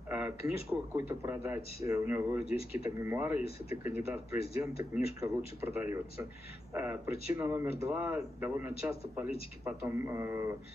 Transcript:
Книжку какую-то продать, у него есть какие-то мемуары, если ты кандидат в президенты, книжка лучше продается. Причина номер два: довольно часто политики потом